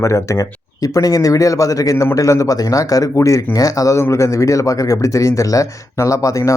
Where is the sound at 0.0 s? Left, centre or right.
Left.